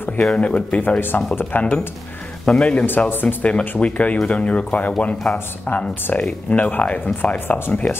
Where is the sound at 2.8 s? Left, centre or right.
Left.